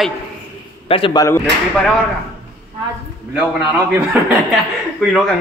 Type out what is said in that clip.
पहले बाल पेपर है और का ब्लॉग बना रहा हूँ पेपर में कोई लोग।